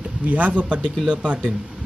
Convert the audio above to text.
We have a particular pattern.